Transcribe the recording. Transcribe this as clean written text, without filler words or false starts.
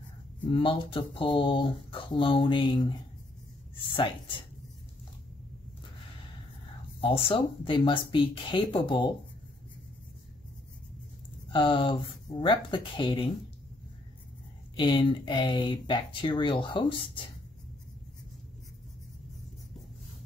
Multiple cloning site. Also, they must be capable of replicating in a bacterial host.